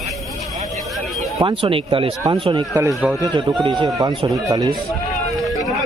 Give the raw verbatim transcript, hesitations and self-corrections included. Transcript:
પાંચસો ને એકતાલીસ, પાંચસો ને એકતાલીસ ભાવ થયો છે. ટુકડી છે, પાંચસો ને એકતાલીસ.